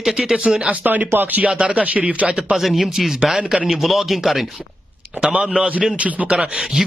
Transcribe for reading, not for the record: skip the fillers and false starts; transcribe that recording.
ییٚتٮ۪تھ سٲنۍ آستانہِ پاک چھِ یا درگاہ شریٖف چھُ، اَتٮ۪تھ پَزَن یِم چیٖز بین کَرٕنۍ، یِم ولاگِنگ کَرٕنۍ۔ تمام ناظریٖن چھُس بہٕ کران یہِ۔